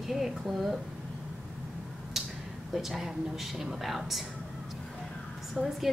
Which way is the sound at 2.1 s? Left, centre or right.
Centre.